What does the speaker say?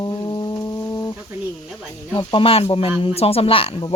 เขาก็นิ่งแล้วบัดนี้เนาะ งบประมาณบ่แม่น2-3 ล้านบ่